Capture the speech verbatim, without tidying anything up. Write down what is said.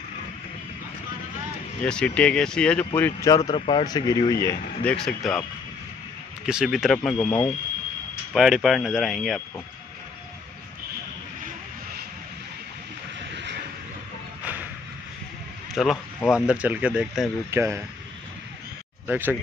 ये सिटी एक ऐसी है जो पूरी चारों तरफ पहाड़ से घिरी हुई है, देख सकते हो आप। किसी भी तरफ मैं घुमाऊँ पहाड़ ही पहाड़ नज़र आएंगे आपको। चलो वो अंदर चल के देखते हैं व्यू क्या है। देख सकते।